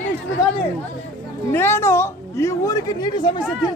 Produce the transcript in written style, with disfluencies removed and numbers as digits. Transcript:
కానీ నేను ఈ ఊరికి నీటి సమస్య.